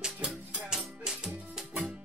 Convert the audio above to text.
Church town.